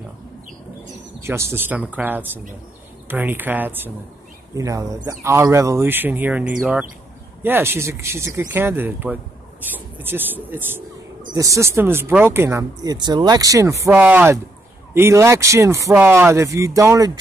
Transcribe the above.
Justice Democrats and the Berniecrats and the, you know, Our Revolution here in New York. Yeah, she's a good candidate, but it's the system is broken. It's election fraud. Election fraud. If you don't